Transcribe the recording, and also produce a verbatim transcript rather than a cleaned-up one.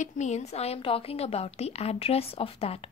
It means I am talking about the address of that.